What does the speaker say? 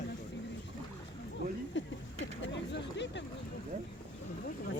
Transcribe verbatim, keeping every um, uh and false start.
Завжди так.